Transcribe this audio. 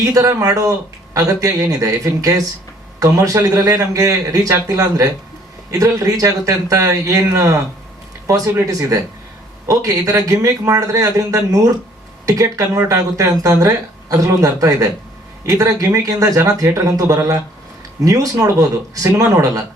ಈ ಥರ ಮಾಡೋ ಅಗತ್ಯ ಏನಿದೆ? If in case commercial ಇದರಲ್ಲೇ ನಮಗೆ ರೀಚ್ ಆಗ್ತಿಲ್ಲ ಅಂದರೆ, ಇದರಲ್ಲಿ ರೀಚ್ ಆಗುತ್ತೆ ಅಂತ ಏನು ಪಾಸಿಬಿಲಿಟೀಸ್ ಇದೆ? ಓಕೆ, ಈ ಥರ ಗಿಮಿಕ್ ಮಾಡಿದ್ರೆ ಅದರಿಂದ 100 ಟಿಕೆಟ್ ಕನ್ವರ್ಟ್ ಆಗುತ್ತೆ ಅಂತ ಅಂದರೆ ಅದ್ರಲ್ಲಿ ಒಂದು ಅರ್ಥ ಇದೆ. ಈ ಥರ ಗಿಮಿಕ್ಕಿಂದ ಜನ ಥಿಯೇಟರ್ಗಂತೂ ಬರಲ್ಲ. ನ್ಯೂಸ್ ನೋಡ್ಬೋದು, ಸಿನಿಮಾ ನೋಡಲ್ಲ.